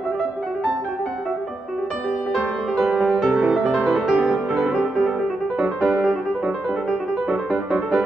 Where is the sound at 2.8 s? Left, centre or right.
Centre.